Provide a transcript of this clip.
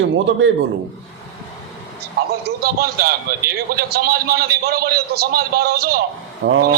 હું તો બે બોલું. હા, પણ તું તો પણ દેવી પૂજક સમાજમાં નથી, બરોબર છે? તું સમાજ બારો છો. હા.